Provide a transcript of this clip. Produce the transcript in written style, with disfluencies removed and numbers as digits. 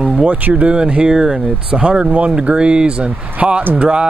What you're doing here, and it's 101 degrees and hot and dry.